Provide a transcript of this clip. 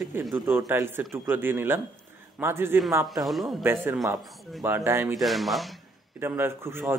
থেকে দুটো টাইলসের টুকরো দিয়ে নিলাম। মাঝের যে মাপটা হলো ব্যাসের মাপ বা ডায়ামিটারের মাপ, এটা আমরা খুব সহজ।